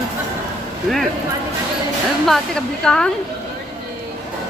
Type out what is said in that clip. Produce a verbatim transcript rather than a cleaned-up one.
Mm. Ay, bati ka bikang.